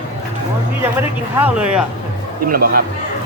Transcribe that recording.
โอ้ยพี่ยังไม่ได้กินข้าวเลยอ่ะ จิ้มแล้วบอกครับ